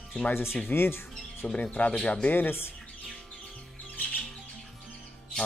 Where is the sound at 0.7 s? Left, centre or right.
Left.